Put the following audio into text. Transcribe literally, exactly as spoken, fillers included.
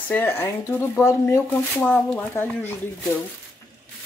Said I ain't do the buttermilk and flour like I usually do.